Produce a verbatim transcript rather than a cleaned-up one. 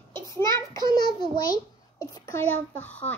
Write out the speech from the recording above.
It's not color of the rain, it's color of the heart.